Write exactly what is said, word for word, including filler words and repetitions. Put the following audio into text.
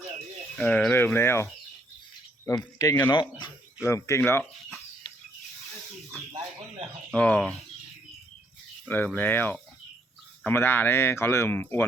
เออเริ่มแล้ว เริ่มเก่งกันเนาะเริ่มเก่งแล้ว อ๋อ เริ่มแล้ว ธรรมดาเลยเขาเริ่มอ้วน